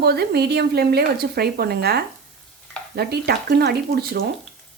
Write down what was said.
போது மீடியம் ஃப்ளேம்லேயே வச்சு ஃப்ரை பண்ணுங்கள், இல்லாட்டி டக்குன்னு அடி பிடிச்சிரும்.